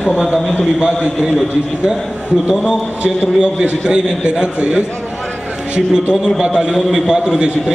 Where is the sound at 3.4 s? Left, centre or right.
Centre.